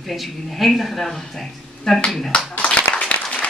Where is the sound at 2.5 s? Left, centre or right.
Left.